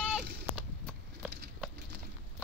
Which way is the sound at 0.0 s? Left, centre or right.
Centre.